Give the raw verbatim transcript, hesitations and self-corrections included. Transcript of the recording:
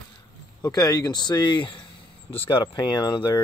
Okay, you can see just got a pan under there.